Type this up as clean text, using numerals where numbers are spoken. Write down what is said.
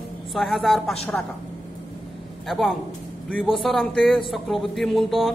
6,500 টাকা এবং 2 বছর অন্তে চক্রবৃদ্ধি মূলধন।